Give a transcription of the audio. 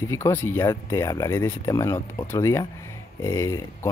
Y ya te hablaré de ese tema en otro día. Con